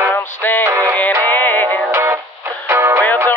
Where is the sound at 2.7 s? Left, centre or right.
Right.